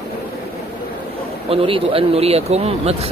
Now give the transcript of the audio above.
ونريد أن نريكم مدخل.